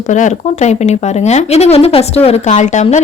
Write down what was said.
சூப்பராக இருக்கும். ட்ரை பண்ணி பாருங்கள். இதுக்கு வந்து ஃபஸ்ட்டு ஒரு 1/4 டம்ளர்.